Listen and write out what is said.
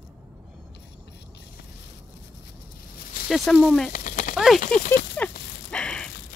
Just a moment.